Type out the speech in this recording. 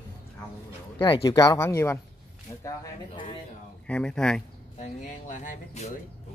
Cái này chiều cao nó khoảng nhiêu anh? Chiều cao 2,2 m. 2,2 m. Tàn ngang là 2,5 m.